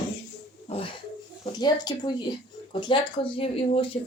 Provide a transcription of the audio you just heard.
Ой, котлетки котлетку з'їв і Вусик.